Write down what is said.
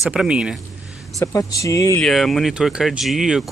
Pra mim, né? Sapatilha, monitor cardíaco.